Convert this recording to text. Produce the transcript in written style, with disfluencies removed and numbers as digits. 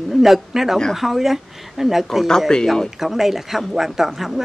Nó nực, nó đổ mồ hôi đó, nó nực. thì Còn tóc thì còn đây là không, hoàn toàn không có.